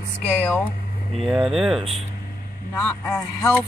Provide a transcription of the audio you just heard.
Scale. Yeah, it is. Not a health.